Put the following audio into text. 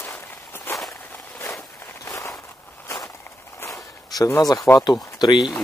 Ширина захвату 3.